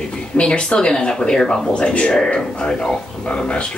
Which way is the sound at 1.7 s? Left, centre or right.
Left.